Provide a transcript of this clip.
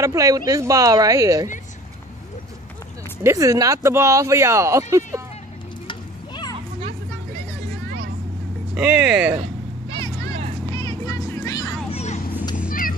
To play with this ball right here. This is not the ball for y'all. Yeah.